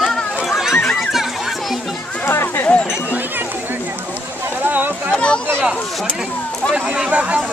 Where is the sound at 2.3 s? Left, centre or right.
Left.